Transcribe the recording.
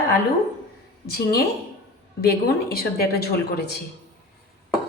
আলু, ঝিঙে, বেগুন এসব দিয়ে একটা ঝোল করেছি।